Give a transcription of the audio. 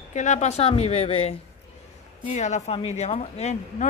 ¿Qué le ha pasado a mi bebé? Mira la familia, vamos, no.